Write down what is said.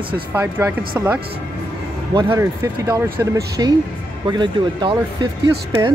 This is Five Dragons Deluxe, $150 in the machine. We're going to do $1.50 a spin.